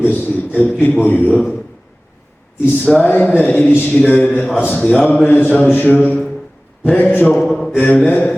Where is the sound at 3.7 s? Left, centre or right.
Left.